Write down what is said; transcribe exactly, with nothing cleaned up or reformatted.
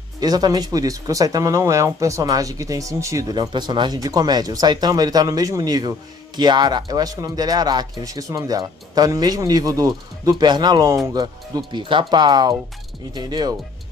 Exatamente por isso, porque o Saitama não é um personagem que tem sentido, ele é um personagem de comédia. O Saitama, ele tá no mesmo nível que a Ara, eu acho que o nome dela é Araki, eu esqueci o nome dela. Tá no mesmo nível do, do Pernalonga, do Pica-Pau, entendeu?